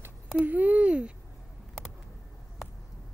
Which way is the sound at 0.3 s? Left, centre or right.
Right.